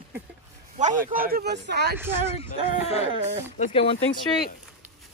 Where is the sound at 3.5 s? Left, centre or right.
Left.